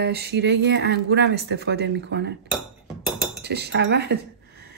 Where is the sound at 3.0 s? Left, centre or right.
Centre.